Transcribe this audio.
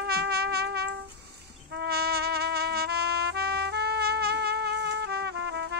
(no speech)